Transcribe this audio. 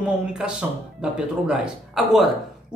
Uma única ação da Petrobras. Agora,